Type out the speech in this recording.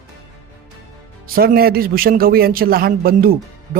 सरन्यायाधीश भूषण गवई यांचे लहान बंधू डॉ.